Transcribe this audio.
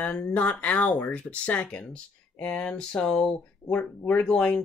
not hours, but seconds. And so we're going